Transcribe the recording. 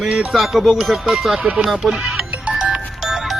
तुम्ही चाक बघू शकता, चाक पण आपण.